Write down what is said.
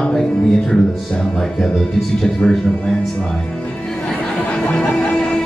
Making the intro to this sound like the Dixie Chicks version of Landslide.